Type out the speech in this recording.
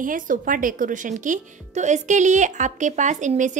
हैं sofa decoration की। तो इसके लिए आपके पास इनमें से